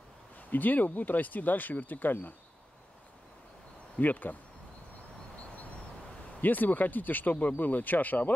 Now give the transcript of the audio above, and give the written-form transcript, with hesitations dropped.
И дерево будет расти дальше вертикально. Ветка. Если вы хотите, чтобы была чаша.